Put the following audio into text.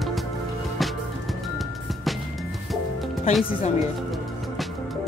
Can you see some here?